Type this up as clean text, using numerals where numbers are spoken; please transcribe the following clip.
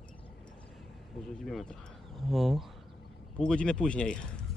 Urzeźbimy trochę. No. Pół godziny później.